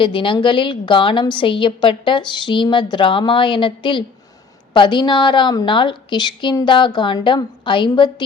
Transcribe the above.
தினங்களில் கானம் செய்யப்பட்ட ஸ்ரீமத் ராமாயணத்தில் 16ஆம் நாள் கிஷ்கிந்தா காண்டம் 51.